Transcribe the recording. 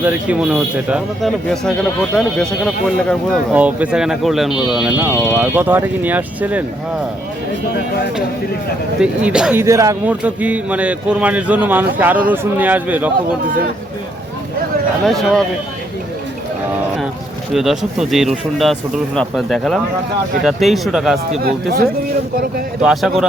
বাজারে কি মনে হচ্ছে এটা? আমরা তাহলে বেচা কেনা করতে হয় না, বেচা কেনা করলে কার বোঝা যায়। ও, বেচা কেনা করলেন বোঝা যাবে না। ও, আর গত হাটে কি নিয়ে আসছিলেন? হ্যাঁ। তো ঈদের আগ মুহূর্ত কি মানে কোরবানির জন্য মানুষ কি আরো রসুন নিয়ে আসবে লক্ষ্য করতেছেন? নাই, স্বাভাবিক। হ্যাঁ, প্রিয় দর্শক, তো যে রসুনটা ছোট রসুন আপনাদের দেখালাম, এটা 2300 টাকা আজকে বলতেছে। তো আশা করা।